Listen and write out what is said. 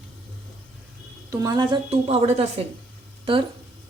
तुम्हाला जर तूप आवडत असेल तर.